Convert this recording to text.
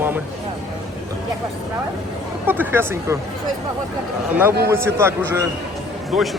Вами. Як ваша справа? Потихесенько. Щось погодка. А на вулиці так уже дощ.